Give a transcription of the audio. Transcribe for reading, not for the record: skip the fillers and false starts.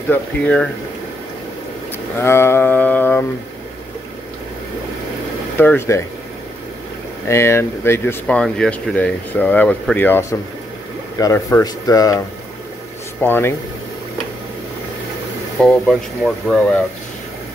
Up here Thursday, and they just spawned yesterday, so that was pretty awesome. Got our first spawning. Whole bunch more grow outs.